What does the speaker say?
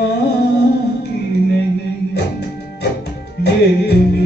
की नहीं, ये।